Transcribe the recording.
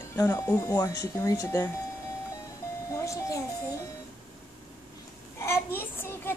No, no, move it more. She can reach it there. No, she can't see. At least she could.